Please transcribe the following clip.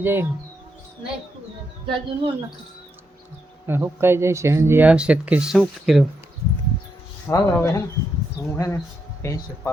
જાય. નહીં, જાજુ નો નખાય. હુકાઈ જાય છે. હજી આવશે તો કે શું કર્યું? હાલ હવે હે ને, હું હે ને ભેંસ.